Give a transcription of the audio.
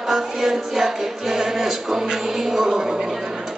Paciencia que tienes conmigo.